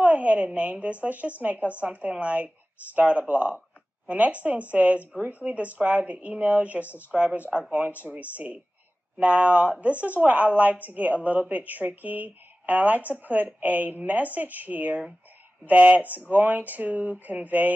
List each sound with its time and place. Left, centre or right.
0.0 s a woman's voice: right